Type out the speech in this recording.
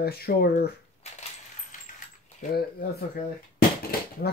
Shorter, but that's okay. I'm not